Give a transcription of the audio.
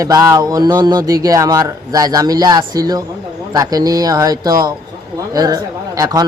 বা অন্য অন্য দিকে আমার যায় জামিলা আসছিল, তাকে নিয়ে হয়তো এখন।